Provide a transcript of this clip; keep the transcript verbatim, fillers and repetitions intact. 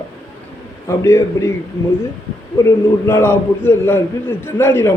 அப்படியே இப்படி இருக்கும்போது ஒரு நூறு நாள் ஆக போகிறது எல்லாம் இருக்குது. தெனாலிராமன்.